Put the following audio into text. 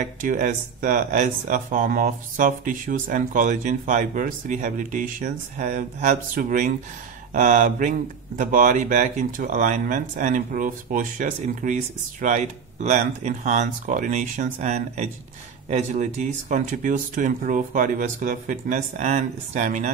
Effective as a form of soft tissues and collagen fibers rehabilitations, helps to bring the body back into alignment and improves postures, increase stride length, enhance coordinations and agilities, contributes to improve cardiovascular fitness and stamina.